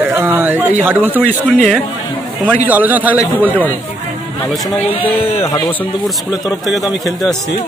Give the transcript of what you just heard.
এই হাটবসন্তপুর স্কুল নিয়ে তোমার কিছু আলোচনা থাকলে একটু বলতে পারো। আলোচনা বলতে হাটবসন্তপুর স্কুলের তরফ থেকে তো আমি খেলতে আসছি।